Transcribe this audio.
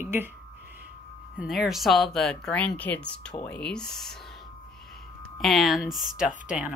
And there's all the grandkids' toys and stuffed animals.